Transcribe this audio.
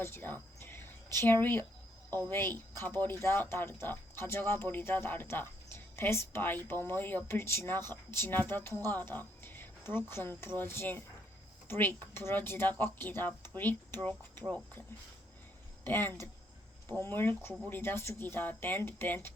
부러지다. Carry away 가버리다, 나르다. 가져가 버리다, 나르다. Pass by 뭐뭐 옆을 지나다, 통과하다. Broken 부러진. Break 부러지다, 꺾이다. Break, broke, broken. Bend 몸을 구부리다, 숙이다. Bend, bent.